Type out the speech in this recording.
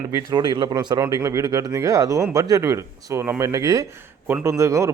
Beach road, Irulappapuram சரௌண்டிங்கில் வீடு கேட்டிருந்தீங்க, அதுவும் பட்ஜெட் வீடு. ஸோ நம்ம இன்றைக்கி கொண்டு வந்திருக்கோம் ஒரு.